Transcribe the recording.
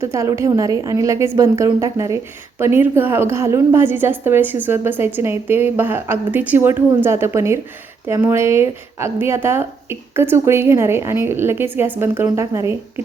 चालू ठेवणार आहे आणि लगेच बंद करून टाकणार आहे. पनीर घालून भाजी जास्त वेळ शिजवत बसायची नाही, ते अगदी चिवट होऊन जातं पनीर. त्यामुळे अगदी आता एकच उकळी घेणार आहे आणि लगेच गॅस बंद करून टाकणार आहे.